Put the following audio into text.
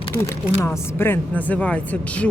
Тут у нас бренд називається.